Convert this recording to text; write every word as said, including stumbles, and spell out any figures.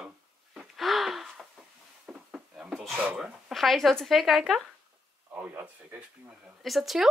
Ja, moet wel zo hoor. Maar ga je zo tv kijken? Oh ja, tv kijken is prima zo. Is dat chill?